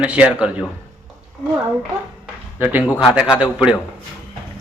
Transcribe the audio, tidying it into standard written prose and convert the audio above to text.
અને શેર કરજો. હું આવું. જો ટીંગુ ખાતે ખાતે ઉપડ્યો.